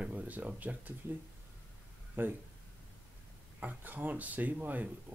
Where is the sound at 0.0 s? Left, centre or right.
Right.